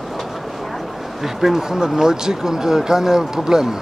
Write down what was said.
Ich bin 190 und keine Probleme.